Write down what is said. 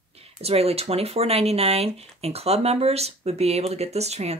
It's regularly $24.99, and club members would be able to get this